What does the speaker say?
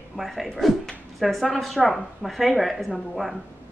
My favourite. So we're starting off strong. My favourite is number 1.